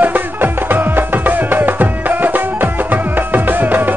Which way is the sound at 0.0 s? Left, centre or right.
Right.